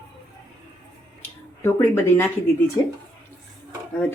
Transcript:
ઢોકળી બધી નાખી દીધી છે. હવે.